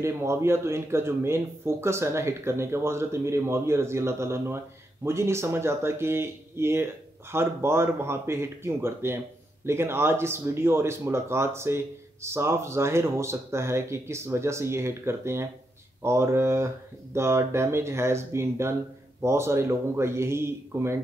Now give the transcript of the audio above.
मुआविया, तो इनका जो मेन फोकस है ना हिट करने का, वो हज़रत अमीर मुआविया रज़ी अल्लाह तआला अन्हु है। मुझे नहीं समझ आता कि ये हर बार वहाँ पे हिट क्यों करते हैं, लेकिन आज इस वीडियो और इस मुलाकात से साफ ज़ाहिर हो सकता है कि किस वजह से ये हिट करते हैं। और the damage has been done, बहुत सारे लोगों का यही कमेंट।